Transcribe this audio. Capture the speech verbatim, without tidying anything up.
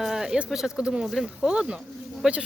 Я спочатку думала, блін, холодно, хочу.